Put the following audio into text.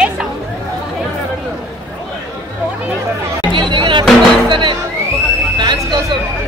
Fans కోసం.